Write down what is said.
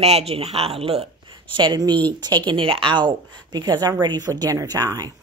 Imagine how I look instead of me taking it out because I'm ready for dinner time.